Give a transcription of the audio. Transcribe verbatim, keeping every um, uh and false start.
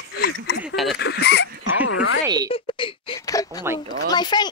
All right. Oh my god. My friend.